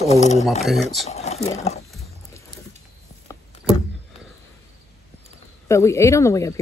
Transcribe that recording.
All over my pants. Yeah. But we ate on the way up here.